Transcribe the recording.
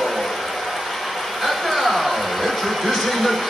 And now, introducing the